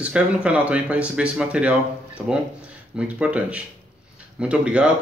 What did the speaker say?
Se inscreve no canal também para receber esse material, tá bom? Muito importante. Muito obrigado.